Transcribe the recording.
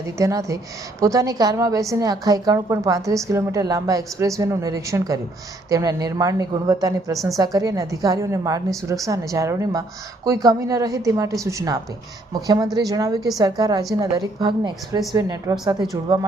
આદિત્યનાથે પોતાની કારમાં બેસીને આખા 91.35 કિલોમીટર લાંબા એક્સપ્રેસવેનું નિરીક્ષણ કર્યું. તેમણે નિર્માણની ગુણવત્તાની પ્રશંસા કરી અને અધિકારીઓને માર્ગની સુરક્ષા અને જાળવણીમાં કોઈ કમી ન રહે તે માટે સૂચના આપી. મુખ્યમંત્રીએ જણાવ્યું કે સરકાર રાજ્યના દરેક ભાગને એક્સપ્રેસવે નેટવર્ક સાથે જોડવા.